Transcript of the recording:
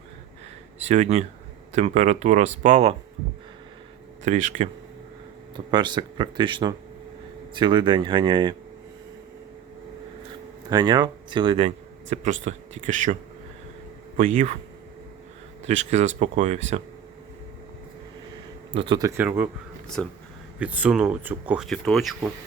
Сьогодні температура спала трішки, то персик практично цілий день ганяє. Ганяв цілий день. Це просто тільки що поїв, трішки заспокоївся. Ну то таке робив, це відсунув цю когтіточку.